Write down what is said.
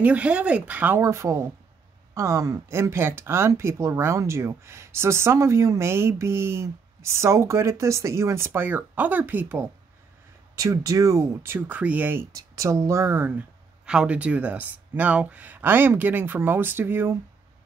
And you have a powerful impact on people around you. So some of you may be so good at this that you inspire other people to do, to create, to learn how to do this. Now, I am getting for most of you,